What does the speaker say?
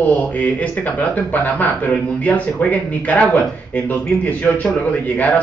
Este campeonato en Panamá, pero el Mundial se juega en Nicaragua en 2018, luego de llegar a